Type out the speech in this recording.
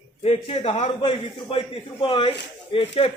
110 रुपये, 20 रुपये, 30 रुपये, 100.